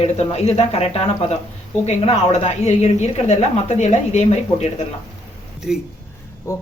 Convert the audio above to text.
எடுத்துடணும். இதுதான் கரெக்டான பதம். ஓகேங்களா? அவ்வளோதான். இது இருக்கிறதெல்லாம் மற்றதெல்லாம் இதே மாதிரி போட்டு எடுத்துடலாம். 3.